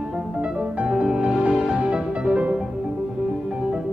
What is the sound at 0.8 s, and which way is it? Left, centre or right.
Music, right.